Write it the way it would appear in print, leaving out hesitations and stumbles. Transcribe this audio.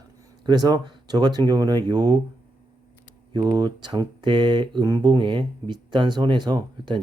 그래서 저 같은 경우는 요 장대 음봉의 밑단 선에서 일단.